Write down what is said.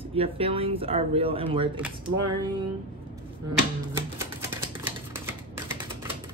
Your feelings are real and worth exploring.